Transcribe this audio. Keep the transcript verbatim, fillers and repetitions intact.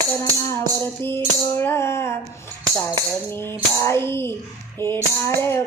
चरणावरती लोळा. साजनी बाई येणार.